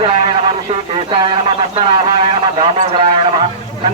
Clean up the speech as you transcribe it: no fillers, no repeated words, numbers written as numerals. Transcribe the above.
నమ ఋషికేశాయ నమ పద్మనాభాయ నమ దామోదరాయ నమ.